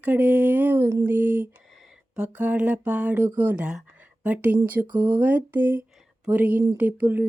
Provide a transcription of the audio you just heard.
అక్కడే ఉంది. పక్కాళ్ళ పాడుగోల పట్టించుకోవద్దే, పొరుగింటి పుల్ల.